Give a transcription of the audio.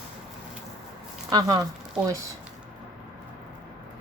Ага, ось.